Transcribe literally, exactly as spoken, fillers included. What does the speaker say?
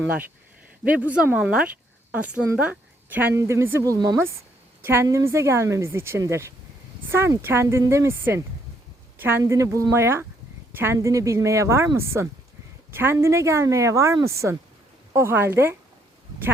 Ve bu zamanlar aslında kendimizi bulmamız, kendimize gelmemiz içindir. Sen kendinde misin? Kendini bulmaya, kendini bilmeye var mısın? Kendine gelmeye var mısın? O halde.